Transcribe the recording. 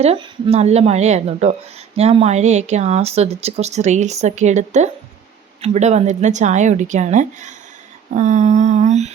നല്ല മഴയായിരുന്നു കേട്ടോ. ഞാൻ മഴയൊക്കെ ആസ്വദിച്ച് കുറച്ച് റീൽസൊക്കെ എടുത്ത് ഇവിടെ വന്നിരുന്ന് ചായ കുടിക്കുകയാണ്.